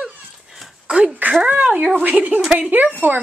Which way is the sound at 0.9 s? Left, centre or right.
Right.